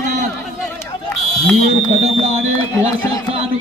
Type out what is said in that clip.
मयूर कदमला अनेक वर्षाचा.